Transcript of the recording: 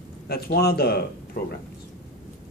That's one of the programs.